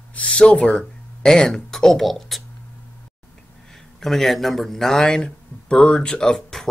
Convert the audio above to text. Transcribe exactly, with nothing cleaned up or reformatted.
silver, and cobalt. Coming at number nine, Birds of Prey.